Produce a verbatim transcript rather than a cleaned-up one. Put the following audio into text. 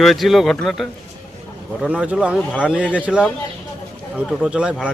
হয়েছিল ঘটনাটা? ঘটনা হয়েছিল, আমি ভাড়া নিয়ে গেছিলাম, আমি টোটো চালাই, ভাড়া।